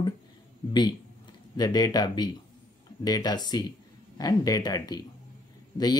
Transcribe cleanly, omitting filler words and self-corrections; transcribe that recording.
B, the data B, data C and data D. The